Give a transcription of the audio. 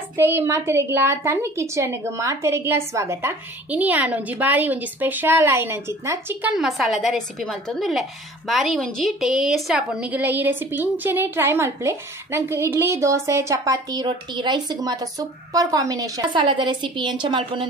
ನಮಸ್ತೆ ಮಾತೆರೆಗ್ಲಾ ತನ್ವಿ ಕಿಚನ್ಗೆ ಮಾತೆರೆಗ್ಲಾ ಸ್ವಾಗತ. ಇನಿ ಯಾನೊಂಜಿ ಬಾರಿ ಒಂಜಿ ಸ್ಪೆಷಲ್ ಆಯಿನಂಚಿತ್ನ ಚಿಕನ್ ಮಸಾಲದ ರೆಸಿಪಿ ಮಲ್ತೊಂದುಲ್ಲೆ. ಬಾರಿ ಒಂಜಿ ಟೇಸ್ಟ್ ಆಪುಂಡು. ನಿಗುಲ ಈ ರೆಸಿಪಿ ಇಂಚೆನೆ ಟ್ರೈ ಮಲ್ಪ್ಲೆ. ನಂಗೆ ಇಡ್ಲಿ, ದೋಸೆ, ಚಪಾತಿ, ರೊಟ್ಟಿ, ರೈಸ್ಗೆ ಮಾತ್ರ ಸೂಪರ್ ಕಾಂಬಿನೇಷನ್. ಮಸಾಲದ ರೆಸಿಪಿ ಎಂಚ ಮಲ್ಪುನು.